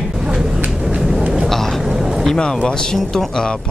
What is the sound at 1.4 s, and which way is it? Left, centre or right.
Speech, centre.